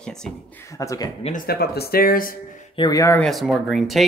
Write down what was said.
Can't see me. That's okay. We're gonna step up the stairs. Here we are. We have some more green tape.